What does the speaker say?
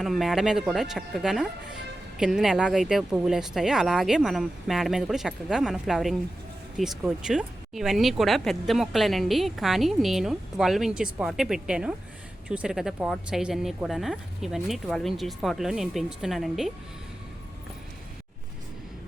మనం మేడ మీద కూడా చక్కగా కిందన ఎలాగైతే పువ్వులు వేస్తాయో అలాగే మనం మేడ మీద కూడా చక్కగా మనం ఫ్లవరింగ్ తీసుకోవచ్చు. ఇవన్నీ కూడా పెద్ద మొక్కలేనండి, కానీ నేను 12 ఇంచెస్ పాటే పెట్టాను. చూసారు కదా పాట్ సైజ్ అన్నీ కూడా. ఇవన్నీ 12 ఇంచెస్ పాట్లో నేను పెంచుతున్నానండి.